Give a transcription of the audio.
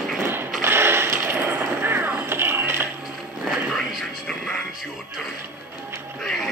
Vengeance demands your death.